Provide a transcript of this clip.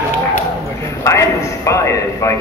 I am inspired by.